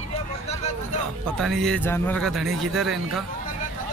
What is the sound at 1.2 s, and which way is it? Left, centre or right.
Speech, centre.